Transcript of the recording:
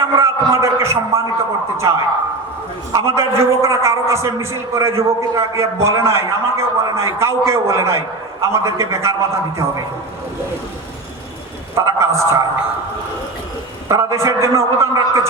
আমরা তোমাদেরকে সম্মানিত করতে চাই। আমাদের যুবকরা কারো কাছে মিছিল করে যুবকরা গিয়ে বলে নাই, আমাকেও বলে নাই, কাউকেও বলে নাই আমাদেরকে বেকার ভাতা দিতে হবে। তারা কাজ চায়, তারা দেশের জন্য অবদান রাখতে।